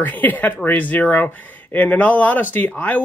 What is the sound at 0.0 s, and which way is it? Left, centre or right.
Speech, left.